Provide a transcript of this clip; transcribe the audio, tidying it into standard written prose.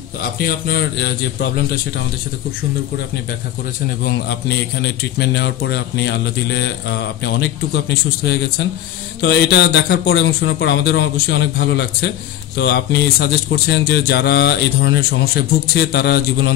তো আপনি আপনার যে প্রবলেমটা সেটা আমাদের সাথে খুব সুন্দর করে আপনি ব্যাখ্যা করেছেন এবং আপনি এখানে ট্রিটমেন্ট নেওয়ার পরে আপনি আল্লাহ দিলে আপনি অনেকটুকু আপনি সুস্থ হয়ে গেছেন। তো এটা দেখার পর এবং শোনার পর আমাদেরও অবশ্যই অনেক ভালো লাগছে। তো আপনি সাজেস্ট করছেন যে যারা এই ধরনের সমস্যায় ভুগছে তারা জীবন।